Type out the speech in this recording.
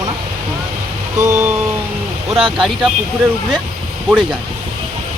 না। তো ওরা গাড়িটা পুকুরের উপরে পড়ে যায়।